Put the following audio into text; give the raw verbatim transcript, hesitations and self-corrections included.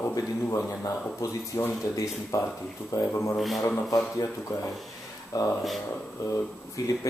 Обединување на опозиционите десни партии. Тука е В М Р О Народна партија, тука е а, Филип.